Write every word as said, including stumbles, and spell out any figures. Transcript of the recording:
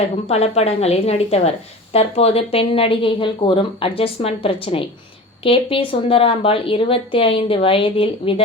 பிறகும் பல படங்களில் நடித்தவர். தற்போது பெண் நடிகைகள் கூறும் அட்ஜஸ்ட்மென்ட் பிரச்னை. கே. பி. சுந்தராம்பாள் இருபத்தைந்து வயதில்.